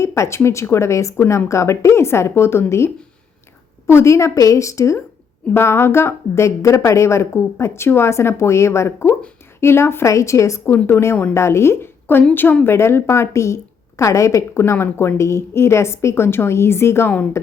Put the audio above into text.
పచ్చిమిర్చి కూడా వేసుకున్నాం కాబట్టి సరిపోతుంది. పుదీనా పేస్ట్ బాగా దగ్గర పడే వరకు, పచ్చి వాసన పోయే వరకు ఇలా ఫ్రై చేసుకుంటూనే ఉండాలి. కొంచెం వెడల్పాటి కడాయి పెట్టుకున్నాం అనుకోండి, ఈ రెసిపీ కొంచెం ఈజీగా ఉంటుంది.